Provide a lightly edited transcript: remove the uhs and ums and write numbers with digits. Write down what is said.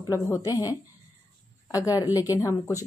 उपलब्ध होते हैं। अगर लेकिन हम कुछ।